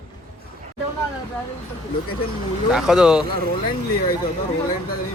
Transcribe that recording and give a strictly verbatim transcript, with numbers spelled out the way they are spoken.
Location दाखवतो. Roland लिहायचं होतं, रोलँडचा.